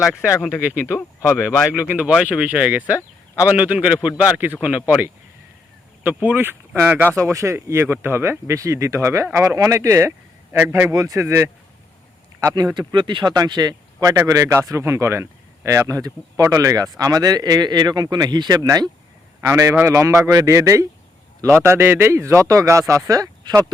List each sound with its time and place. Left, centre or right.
0.0 s speech: centre
0.9 s speech: left
1.9 s speech: centre
6.2 s speech: right
7.2 s speech: right
10.9 s speech: right
12.4 s speech: right
12.9 s speech: right
13.3 s speech: right
19.5 s speech: right
21.6 s speech: right